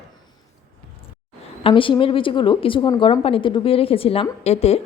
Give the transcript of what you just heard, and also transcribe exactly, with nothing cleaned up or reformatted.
আমি শিমের বিচিগুলো কিছুক্ষণ গরম পানিতে ডুবিয়ে রেখেছিলাম, এতে।